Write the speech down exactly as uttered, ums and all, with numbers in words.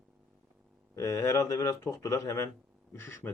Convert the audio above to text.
E, herhalde biraz toktular. Hemen üşüşmediler.